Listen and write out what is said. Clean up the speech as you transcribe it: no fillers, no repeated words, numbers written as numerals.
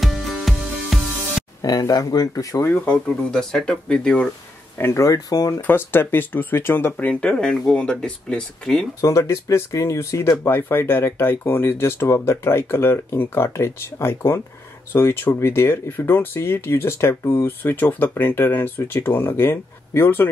And I'm going to show you how to do the setup with your Android phone. First step is to switch on the printer and go on the display screen. So on the display screen you see the Wi-Fi Direct icon is just above the tricolor ink cartridge icon. So it should be there. If you don't see it, you just have to switch off the printer and switch it on again. We also